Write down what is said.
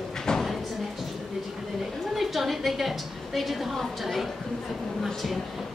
And it's an extra that they did within it. And when they've done it, they did the half day, couldn't fit more than that in.